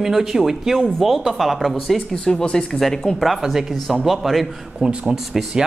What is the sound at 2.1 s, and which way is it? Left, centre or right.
A woman's voice, left.